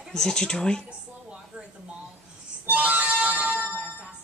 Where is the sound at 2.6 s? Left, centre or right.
Right.